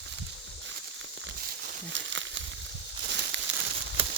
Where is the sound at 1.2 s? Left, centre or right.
Right.